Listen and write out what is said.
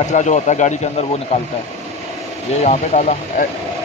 कचरा जो होता है गाड़ी के अंदर वो निकालता है। ये यहाँ पे डाला।